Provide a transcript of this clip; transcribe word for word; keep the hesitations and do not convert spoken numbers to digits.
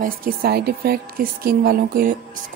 इसके side effect कि skin वालों के।